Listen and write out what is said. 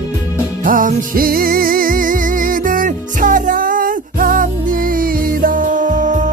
당신을 사랑합니다.